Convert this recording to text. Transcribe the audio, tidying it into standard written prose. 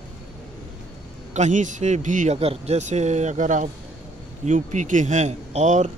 कहीं से भी अगर जैसे अगर आप यूपी के हैं और।